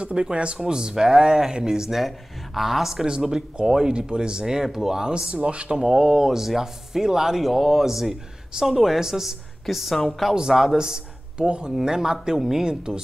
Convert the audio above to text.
Também conhece como os vermes, né? A ascaris lumbricoide, por exemplo, a ancilostomose, a filariose, são doenças que são causadas por nematelmintos.